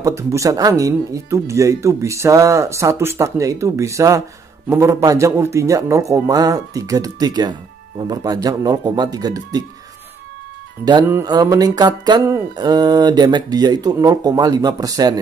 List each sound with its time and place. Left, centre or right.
0.0 s speech: centre
10.9 s speech: centre